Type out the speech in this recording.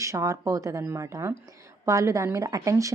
Sharp అవుతుంది అనమాట. వాళ్ళు దాని మీద అటెన్షన్.